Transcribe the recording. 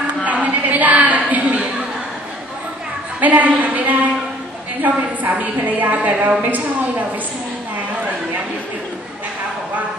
เราไม่ได้เป็น ไม่ได้ ไม่ได้ค่ะไม่ได้ เขาเป็นสามีภรรยาแต่เราไม่ใช่นะอะไรอย่างเงี้ยนิดนึงนะคะบอกว่า